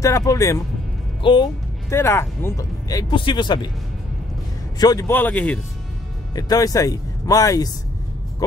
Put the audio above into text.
Terá problema. Ou terá, não, é impossível saber. Show de bola, guerreiros. Então é isso aí. Mas, como